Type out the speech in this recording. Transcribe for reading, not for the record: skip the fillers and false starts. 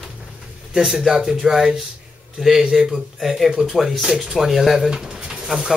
This is Dr. Drice. Today is April 26, 2011. I'm coming.